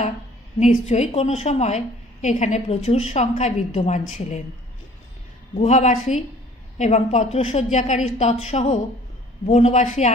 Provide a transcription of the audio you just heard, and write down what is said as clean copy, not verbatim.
নিশ্চয়ই কোনো সময় এখানে প্রচুর সংখ্যায় বিদ্যমান ছিলেন। গুহাবাসী এবং পত্রসজ্জাকারী তৎসহ বনবাসী।